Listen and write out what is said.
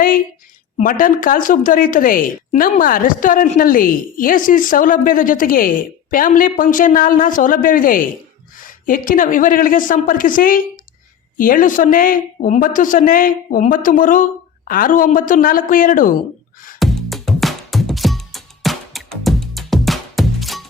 Mutton ಕಾಲ್ soup ದೊರೆಯುತ್ತದೆ. ನಮ್ಮ ರೆಸ್ಟೋರೆಂಟ್ನಲ್ಲಿ ಎಸಿ ಸೌಲಭ್ಯದ ಜೊತೆಗೆ ಫ್ಯಾಮಿಲಿ ಫಂಕ್ಷನ್ ಹಾಲ್ನ ಸೌಲಭ್ಯವಿದೆ. ಹೆಚ್ಚಿನ ವಿವರಗಳಿಗೆ ಸಂಪರ್ಕಿಸಿ 7090936942.